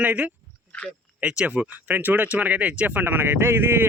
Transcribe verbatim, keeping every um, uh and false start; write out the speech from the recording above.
ఇది HF. Friends, చూడొచ్చు, మనకైతే హెచ్ఎఫ్ అంట మనకైతే ఇది.